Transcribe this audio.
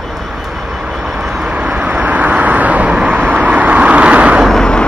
(no speech)